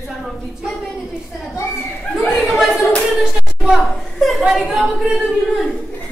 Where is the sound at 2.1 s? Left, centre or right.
Centre.